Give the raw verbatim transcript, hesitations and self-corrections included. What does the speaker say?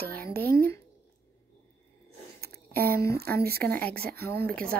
Standing. And I'm just gonna exit home because